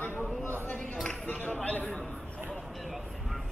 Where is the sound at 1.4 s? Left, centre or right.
Left.